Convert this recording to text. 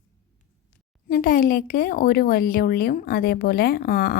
എന്നിട്ട് അതിലേക്ക് ഒരു വലിയ ഉള്ളിയും അതേപോലെ